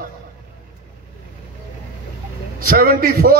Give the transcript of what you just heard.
74।